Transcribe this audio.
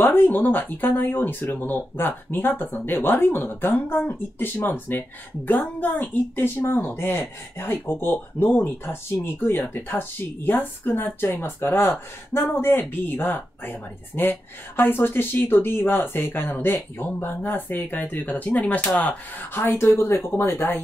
悪いものがいかないようにするものが未発達なので、悪いものがガンガンいってしまうんですね。ガンガンいってしまうので、やはりここ、脳に達しにくいじゃなくて達しやすくなっちゃいますから、なので B は誤りですね。はい、そして C と D は正解なので、4番が正解という形になりました。はい、ということで、ここまで第